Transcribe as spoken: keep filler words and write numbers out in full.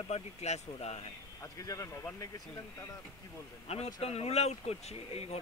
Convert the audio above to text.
Party clash हो रहा है। আজকে যারা নবান্নে গেছিলেন তারা কি বলবেন? আমি অত্যন্ত রুল আউট করছি এই।